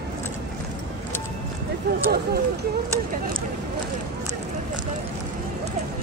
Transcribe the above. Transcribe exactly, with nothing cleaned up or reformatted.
そうそうそう。気持ちいいかな。